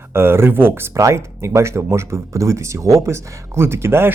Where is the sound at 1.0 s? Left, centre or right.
Right.